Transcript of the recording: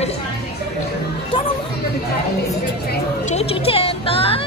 Choo Choo Train tới.